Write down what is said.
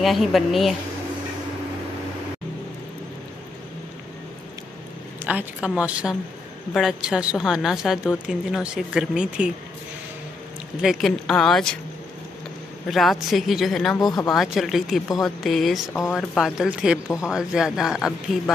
ही बननी है। आज का मौसम बड़ा अच्छा सुहाना सा, 2-3 दिनों से गर्मी थी, लेकिन आज रात से ही जो है ना वो हवा चल रही थी बहुत तेज़ और बादल थे बहुत ज़्यादा। अब भी।